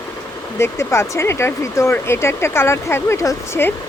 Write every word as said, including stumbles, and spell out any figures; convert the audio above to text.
দেখতে পাচ্ছেন, এটার ভিতর এটা একটা কালার থাকবে, এটা হচ্ছে।